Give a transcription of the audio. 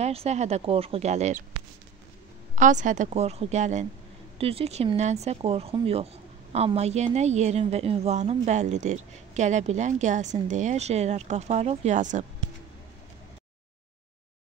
Hədə-qorxu gəlir. Az hədə-qorxu gəlin. Düzü kimdənsə qorxum yox. Amma yenə yerim və ünvanım bəllidir. Gələ bilən gəlsin deyə Jerar Qafarov yazıb.